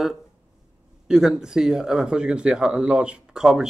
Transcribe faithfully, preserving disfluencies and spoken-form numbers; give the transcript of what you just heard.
You can see, uh, first you can see how a large carbon.